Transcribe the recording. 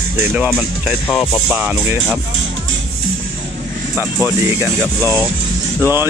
เห็นได้ว่ามันใช้ท่อประปาตรงนี้นะครับ ตัดพอดีกันกับล้อ